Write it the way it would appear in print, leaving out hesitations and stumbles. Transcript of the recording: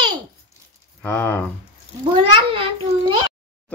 हाँ। बोला ना तुमने।